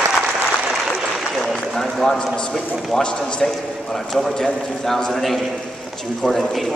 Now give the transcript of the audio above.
She had 13 kills and 9 blocks in a sweep of Washington State on October 10, 2008. She recorded 81.